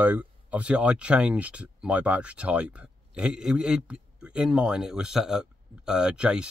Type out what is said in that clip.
So obviously I changed my battery type. In mine it was set up